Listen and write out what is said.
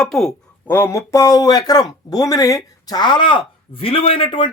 ముప్పావు ఎకరం భూమిని చాలా విలువైనటువంటి.